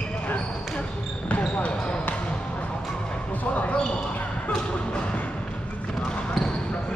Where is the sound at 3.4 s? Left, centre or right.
Left.